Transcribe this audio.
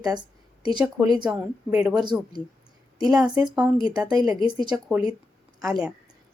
तिच्या खोलीत जाऊन बेडवर झोपली. तिला असेच पाहून गीताताई लगेच तिच्या खोलीत आल्या.